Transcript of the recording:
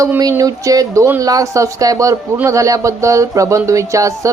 प्रबंधभूमी न्यूजचे 2 lakh subscriber पूर्ण झाल्याबद्दल प्रबंधभूमीच्या.